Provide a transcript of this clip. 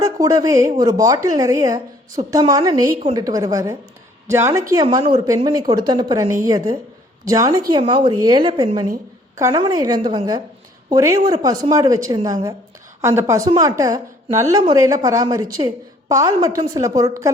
கூடவே ஒரு பாட்டில் நிறைய சுத்தமான நெய் கொண்டுட்டு வருவார். ஜானகி அம்மான்னு ஒரு பெண்மணி கொடுத்து அனுப்புகிற நெய் அது. ஜானகி அம்மா ஒரு ஏழை பெண்மணி, கணவனை இழந்தவங்க. ஒரே ஒரு பசுமாடு வச்சுருந்தாங்க. அந்த பசுமாட்டை நல்ல முறையில் பராமரித்து பால் மற்றும் சில பொருட்கள்.